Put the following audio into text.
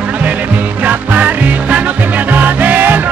Ándele mi chaparrita, no se me haga del.